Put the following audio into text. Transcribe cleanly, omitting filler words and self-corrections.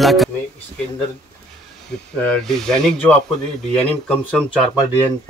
में इसके अंदर डिजाइनिंग जो आपको डिजाइनिंग कम से कम 4-5 डिजाइन।